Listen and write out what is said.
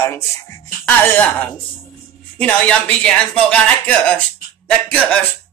Lungs, our lungs. You know, young BJ and smoke on that kush, that kush.